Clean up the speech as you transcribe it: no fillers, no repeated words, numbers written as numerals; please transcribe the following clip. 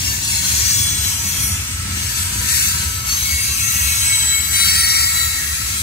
(no speech)